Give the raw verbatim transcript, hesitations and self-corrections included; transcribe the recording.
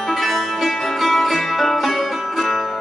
(no speech)